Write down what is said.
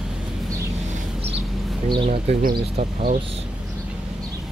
Tingnan natin yung staff house.